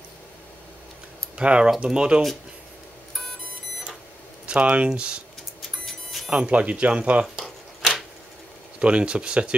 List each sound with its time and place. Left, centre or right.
1.3 s speech: right
4.5 s speech: right
5.6 s a sound: centre
6.3 s speech: right
7.3 s a sound: centre
8.7 s speech: right